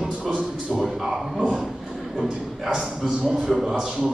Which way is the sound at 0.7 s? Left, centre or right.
Centre.